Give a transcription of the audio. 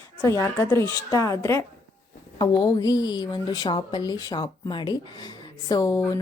So ಯಾರಿಗಾದ್ರೂ ಇಷ್ಟ ಆದರೆ ಹೋಗಿ ಈ ಒಂದು ಶಾಪಲ್ಲಿ ಶಾಪ್ ಮಾಡಿ. ಸೊ.